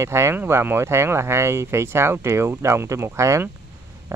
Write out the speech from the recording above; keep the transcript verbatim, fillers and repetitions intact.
Tháng và mỗi tháng là hai phẩy sáu triệu đồng trên một tháng.